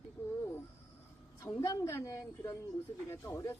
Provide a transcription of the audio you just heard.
그리고 정감 가는 그런 모습이랄까, 어렸을.